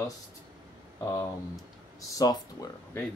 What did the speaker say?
software. Okay,